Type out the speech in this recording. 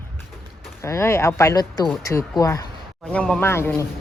ก็เลยเอาไปรถตู้ถือกลัวยังบ่มาอยู่นี่